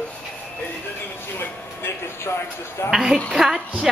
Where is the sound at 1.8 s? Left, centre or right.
Left.